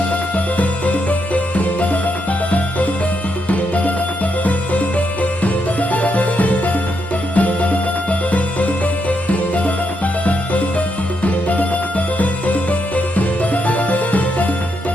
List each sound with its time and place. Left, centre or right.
0.3 s music: left
4.4 s music: left